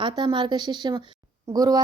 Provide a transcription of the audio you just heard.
आता मार्गशीर्ष गुरुवार.